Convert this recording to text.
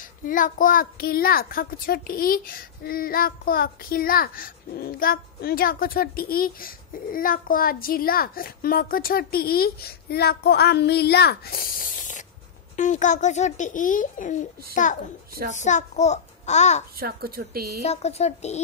ला को आ किला, खा को छोटी ई ला को आ खिला, जा को छोटी ई ला को आ जिला, मा को छोटी ई ला को आ मिला, का को छोटी ई सा को आ, शा को छोटी ई। सा को छोटी।